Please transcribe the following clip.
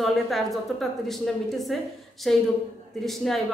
জলে তার যতটা তৃষ্ণা মিটেছে সেই রূপ তৃষ্ণা।